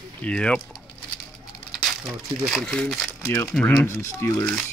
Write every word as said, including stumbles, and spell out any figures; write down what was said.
Yep. Oh, two different teams. Yep, mm-hmm. Browns and Steelers.